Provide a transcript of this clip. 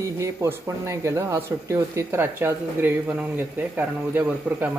हे पोस्टपोन नाही केलं, आज सुट्टी होती तर आजच्या आजच ग्रेव्ही बनवून घेतले, कारण उद्या भरपूर काम.